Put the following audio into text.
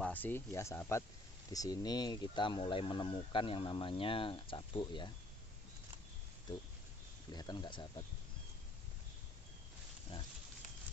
Ya sahabat, di sini kita mulai menemukan yang namanya cabuk ya. Tuh, kelihatan nggak sahabat? Nah,